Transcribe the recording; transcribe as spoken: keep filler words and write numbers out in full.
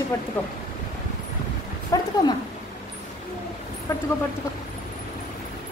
படுத்துக்கோ, படுத்துக்கோமா, படுத்துக்கோ படுத்துக்கோ.